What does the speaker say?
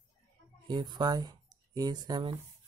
A5, A7.